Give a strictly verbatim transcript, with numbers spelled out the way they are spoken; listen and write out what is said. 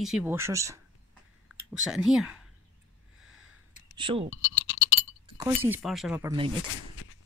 These wee washers will sit in here. So, because these bars are rubber mounted,